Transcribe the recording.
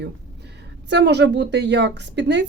Це може бути як спідниця.